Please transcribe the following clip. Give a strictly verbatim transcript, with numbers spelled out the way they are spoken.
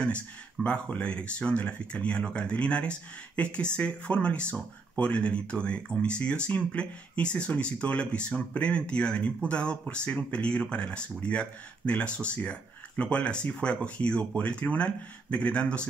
Bajo la dirección de la Fiscalía Local de Linares, es que se formalizó por el delito de homicidio simple y se solicitó la prisión preventiva del imputado por ser un peligro para la seguridad de la sociedad, lo cual así fue acogido por el tribunal, decretándose.